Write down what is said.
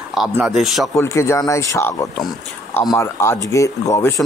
আপনাদের সকলকে জানাই স্বাগতম। আমার আজকের গবেষণা।